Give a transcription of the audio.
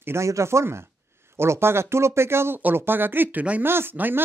Y no hay otra forma. O los pagas tú los pecados o los paga Cristo. Y no hay más, no hay más.